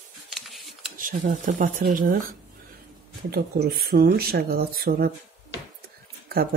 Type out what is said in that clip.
Şokolada batırırıq. Burada qurusun. Şokolad sonra qaba.